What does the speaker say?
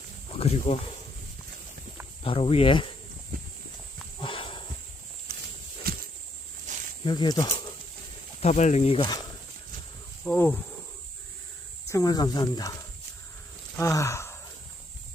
그리고 바로 위에 여기에도 다발냉이가, 오, 정말 감사합니다. 아.